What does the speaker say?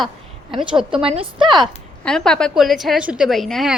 আমি ছোট্ট মানুষ তো, আমি পাপার কোলে ছাড়া শুতে পারি না। হ্যাঁ।